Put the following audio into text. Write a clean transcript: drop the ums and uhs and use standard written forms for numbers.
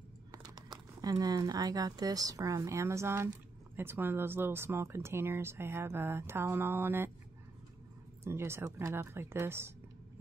And then I got this from Amazon. It's one of those little small containers. I have a Tylenol in it. And just open it up like this.